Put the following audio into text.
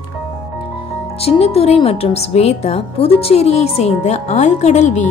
சின்னத்துரை மற்றும் ஸ்வேதா புதுச்சேரியை சேர்ந்த ஆழ்கடல்.